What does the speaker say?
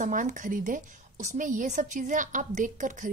सामान खरीदें उसमें ये सब चीज़ें आप देख कर खरीदें।